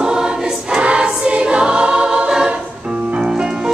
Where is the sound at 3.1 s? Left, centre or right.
Right.